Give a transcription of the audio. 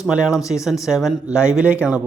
Malayalam season 7 ലൈവിലേക്കാണ്.